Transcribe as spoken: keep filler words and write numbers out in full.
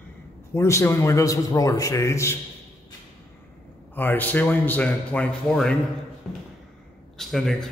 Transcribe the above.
Floor ceiling windows with roller shades, high ceilings and plank flooring extending